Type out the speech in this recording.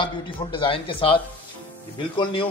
Beautiful design के साथ, ये बिल्कुल न्यू।